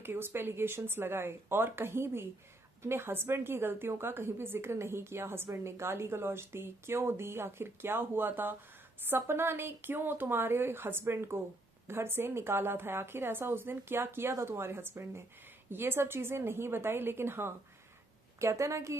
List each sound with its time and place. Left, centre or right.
0.0 s a woman's voice: right